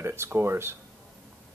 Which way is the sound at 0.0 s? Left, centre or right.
Right.